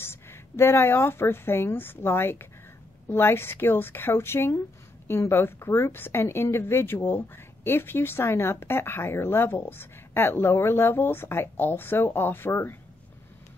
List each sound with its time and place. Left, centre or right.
0.0 s speech: left